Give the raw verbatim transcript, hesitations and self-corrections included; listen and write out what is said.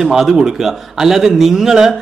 അത് കൊടുക്കുക. അല്ലാതെ നിങ്ങൾ